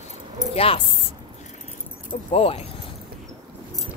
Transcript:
Yes. Good boy.